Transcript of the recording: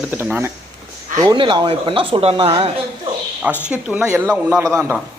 எடுத்துட்டேன் நானே. ஒன்றும் இல்லை, அவன் இப்போ என்ன சொல்கிறான்னா, அஷ்கித்துன்னா எல்லாம் உன்னால தான்றான்.